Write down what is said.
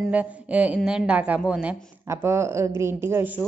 ഇന്ന് ഉണ്ടാക്കാൻ പോകുന്നത്. അപ്പോൾ ഗ്രീൻ ടീ കഴിച്ചു.